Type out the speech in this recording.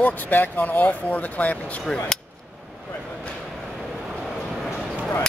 Torque spec on all four of the clamping screws.